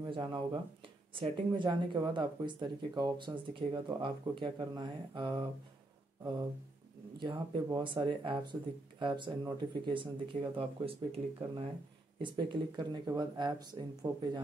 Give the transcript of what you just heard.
में जाना होगा। सेटिंग में जाने के बाद आपको इस तरीके का ऑप्शंस दिखेगा। तो आपको क्या करना है, यहाँ पे बहुत सारे apps and notification दिखेगा, तो आपको इस पर क्लिक करना है। इस पर क्लिक करने के बाद ऐप्स इन्फो पे जाना।